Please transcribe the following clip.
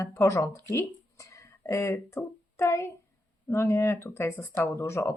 Porządki. Tutaj, no nie, tutaj zostało dużo.